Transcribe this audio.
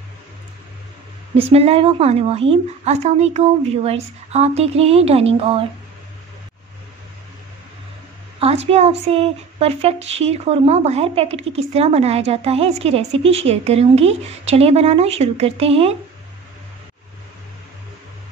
बिस्मिल्लाहिर्रहमानिर्रहीम। अस्सलाम वालेकुम व्यूअर्स, आप देख रहे हैं डाइनिंग और आज भी आपसे परफेक्ट शीर खुरमा बाहर पैकेट की किस तरह बनाया जाता है इसकी रेसिपी शेयर करूंगी। चलिए बनाना शुरू करते हैं।